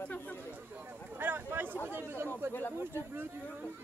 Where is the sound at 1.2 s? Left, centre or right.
Right.